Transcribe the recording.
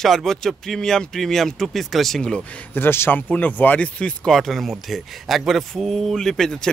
সর্বোচ্চ premium premium two piece কালেকশনগুলো, যেটা সম্পূর্ণ ওয়ারি সুইস কটনের মধ্যে একবারে ফুললি পেয়ে যাচ্ছেন।